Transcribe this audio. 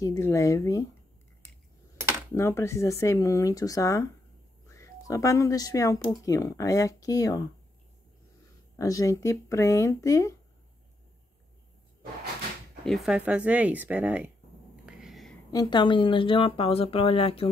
Aqui de leve. Não precisa ser muito, tá? Só para não desfiar um pouquinho. Aí aqui, ó, a gente prende e vai fazer isso, espera aí. Então, meninas, dei uma pausa pra olhar aqui o